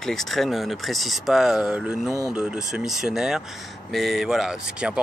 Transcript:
L'extrait ne précise pas le nom de ce missionnaire, mais voilà, ce qui est important.